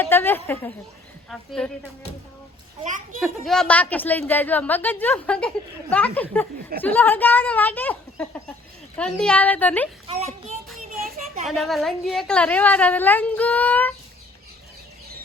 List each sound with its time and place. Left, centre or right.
0.0 s a woman's voice: centre
2.8 s a child's voice: right
3.2 s a woman's voice: centre
11.4 s a woman's voice: centre